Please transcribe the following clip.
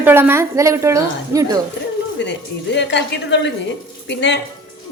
കിട്ടുള്ളൂ അമ്മ, ഇതല്ലേ കിട്ടുള്ളൂ? ഇനി കിട്ടുമോ? ഇത്രയേ ഉള്ളൂ ഇതിന്. ഇത് കലക്കിയിട്ട് തൊള്ളിഞ്ഞ് പിന്നെ.